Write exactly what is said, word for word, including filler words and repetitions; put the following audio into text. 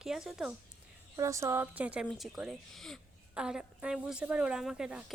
আছে তো, ওরা সব চেঁচামেচি করে, আর আমি বুঝতে পারি ওরা আমাকে ডাকে।